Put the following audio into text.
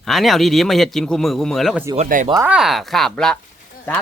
หาแนวดีๆมาเฮ็ดกินคู่มือคู่มือแล้วก็สิอดได้บ่คาบละ